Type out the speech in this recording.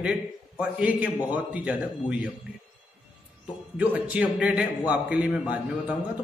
Update और एक है बहुत ही ज़्यादा बुरी अपडेट। तो जो अच्छी अपडेट है वो आपके लिए मैं बाद में बताऊंगा। तो